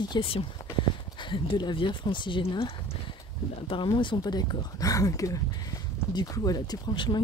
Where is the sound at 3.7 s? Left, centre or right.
Left.